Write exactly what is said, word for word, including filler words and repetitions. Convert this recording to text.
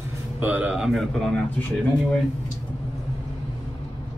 But uh, I'm gonna put on aftershave anyway.